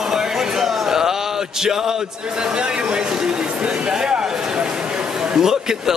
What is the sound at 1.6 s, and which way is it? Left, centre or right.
Speech, centre.